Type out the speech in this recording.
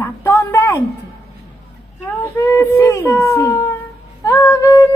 Nto denti. A verità. Sì, sì. A verità.